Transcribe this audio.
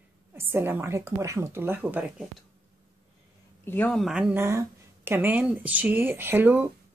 السلام عليكم ورحمة الله وبركاته. اليوم عنا كمان شيء حلو.